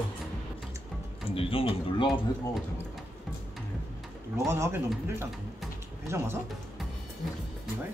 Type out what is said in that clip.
근데 이 정도면 놀러가서 해서 먹어도 되겠다. 놀러가서 하기엔 너무 힘들지 않겠냐? 편의점 가서? 네가 해?